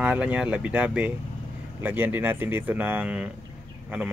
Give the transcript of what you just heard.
Pangalan niya, Labidabe. Lagyan din natin dito ng ano.